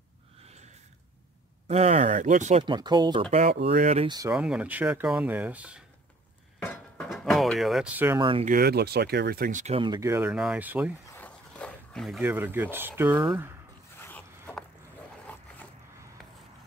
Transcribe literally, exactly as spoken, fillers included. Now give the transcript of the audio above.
All right, looks like my coals are about ready, so I'm gonna check on this. Oh yeah, that's simmering good. Looks like everything's coming together nicely. I'm gonna give it a good stir.